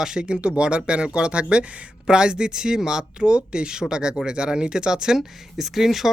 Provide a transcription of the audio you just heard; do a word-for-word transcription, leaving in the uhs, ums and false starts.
পাশে কিন্তু border panel করা থাকবে। প্রাইস দিচ্ছি মাত্র তেইশশো টাকা করে। যারা নিতে চাচ্ছেন স্ক্রিনশট।